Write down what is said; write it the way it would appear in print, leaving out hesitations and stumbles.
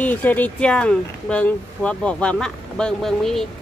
เชอรี่จัง เบิ่ง ผัวบอกว่ามาเบิ่ง เบิ่ง มี